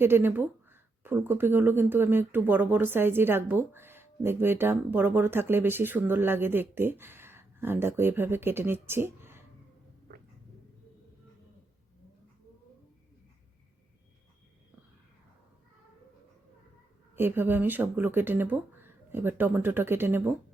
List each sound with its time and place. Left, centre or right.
0.0 s speech: centre
10.1 s cat: right
17.2 s speech: centre